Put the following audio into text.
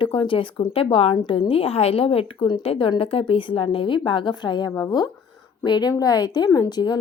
పెట్టుకొని చేసుకుంటే బాగుంటుంది. హైలో పెట్టుకుంటే దొండకాయ పీసులు అనేవి బాగా ఫ్రై అవ్వవు. మీడియంలో అయితే మంచిగా.